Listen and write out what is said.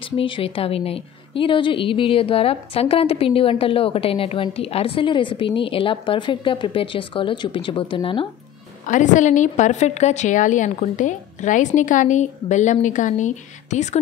It's me Shweta Vinay. ఈరోజు ఈ video ద్వారా సంక్రాంతి పిండి వంటల్లో ఒకటైనటువంటి అరిసెలు రెసిపీని ఎలా పర్ఫెక్ట్గా ప్రిపేర్ చేసుకోవాలో చూపించబోతున్నాను. అరిసెలని పర్ఫెక్ట్గా చేయాలి అనుకుంటే రైస్ని కానీ బెల్లంని కానీ తీసుకునే